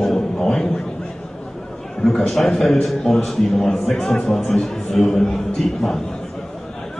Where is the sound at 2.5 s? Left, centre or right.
Centre.